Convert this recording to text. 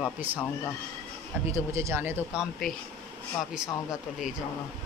वापस आऊँगा। अभी तो मुझे जाने दो काम पे, वापस आऊँगा तो ले जाऊँगा।